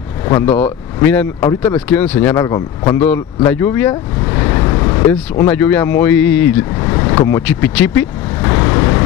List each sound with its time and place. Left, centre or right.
0.2 s speech: centre